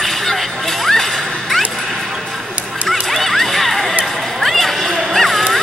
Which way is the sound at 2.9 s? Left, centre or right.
Centre.